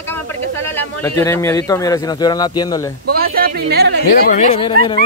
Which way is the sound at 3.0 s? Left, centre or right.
Right.